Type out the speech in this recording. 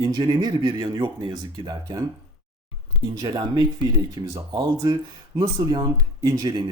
İncelenir bir yanı yok ne yazık ki derken incelenmek fiili ekimizi aldı. Nasıl yan? İncelenir.